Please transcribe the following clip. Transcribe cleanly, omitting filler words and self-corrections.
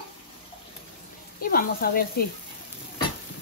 Y vamos a ver si.